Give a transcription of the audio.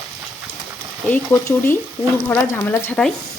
এই কচুরি পুর ভরা ঝামেলা ছাড়াই।